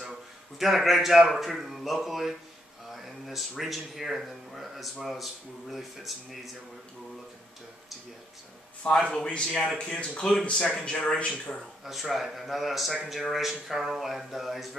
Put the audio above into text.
So we've done a great job of recruiting locally in this region here, and then as well as we really fit some needs that we were looking to get. So. 5 Louisiana kids, including the second-generation colonel. That's right, another second-generation colonel, and he's